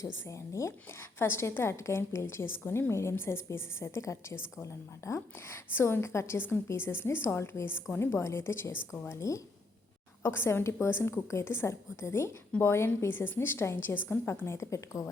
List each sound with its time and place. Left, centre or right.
0.0 s a woman's voice: left
10.2 s a woman's voice: left